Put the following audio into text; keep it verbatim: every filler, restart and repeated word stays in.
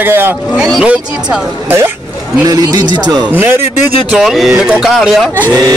Nelly No. Digital. Eh? Nelly Digital. Neri Digital niko karia.